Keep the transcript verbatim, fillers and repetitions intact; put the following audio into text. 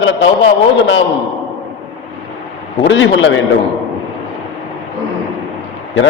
தௌபாவோடு நாம் உறுதி கொள்ள வேண்டும்.